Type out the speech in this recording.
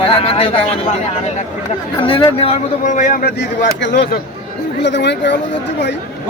নিলে নেওয়ার মতো বড় ভাই আমরা দিয়ে দেবো। আজকে লস হোক, গরুগুলোতে অনেক টাকা লস হচ্ছে ভাই।